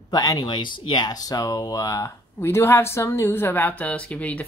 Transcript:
But anyways, yeah, so we do have some news about the Skibidi.